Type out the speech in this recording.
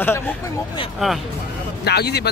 จะมุกไม่มุกเนี่ย ดาว20%